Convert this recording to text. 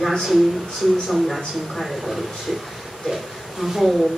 较轻松、比较轻快的歌曲，对，然后。